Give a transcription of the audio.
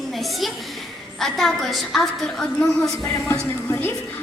На 7, а також автор одного з переможних голів.